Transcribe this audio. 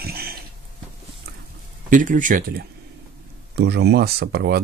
Переключатели. Тоже масса проводов.